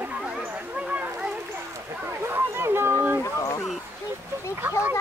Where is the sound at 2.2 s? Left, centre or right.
Right.